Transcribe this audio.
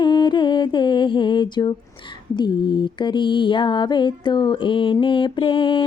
રે દેજો. દીકરી આવે તો એને પ્રેમ.